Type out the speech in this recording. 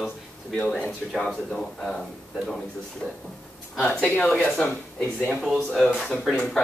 To be able to enter jobs that don't exist today. Taking a look at some examples of some pretty impressive.